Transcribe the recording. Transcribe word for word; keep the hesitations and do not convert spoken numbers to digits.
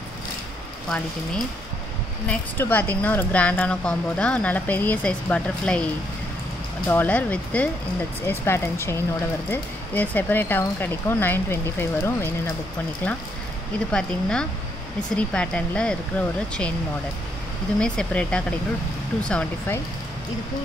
குவாலிட்டியுமே. Next பார்த்திங்கன்னா ஒரு கிராண்டான காம்போ தான். நல்ல பெரிய size butterfly dollar with இந்த எஸ் பேட்டர்ன் செயினோட வருது. இது செப்பரேட்டாகவும் கிடைக்கும். Nine twenty five வரும். வேணும்னா புக் பண்ணிக்கலாம். இது பார்த்திங்கன்னா விசிறி பேட்டர்னில் இருக்கிற ஒரு செயின் மாடல். இதுவுமே செப்பரேட்டாக கிடைக்கும். Two seventy five. இது ஃபுல்.